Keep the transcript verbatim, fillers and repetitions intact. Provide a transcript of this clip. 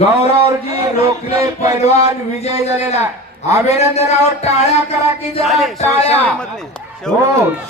गौरवजी रोखले पैलवान विजय झालेला. अभिनंदन. टाळ्या करा की जरा टाळ्या. हो.